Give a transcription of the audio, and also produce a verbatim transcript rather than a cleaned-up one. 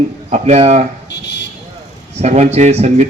आपल्या सर्वांचे सन्मित.